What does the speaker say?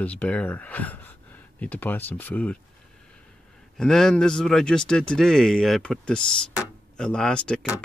Is bare. Need to buy some food. And then this is what I just did today. I put this elastic up.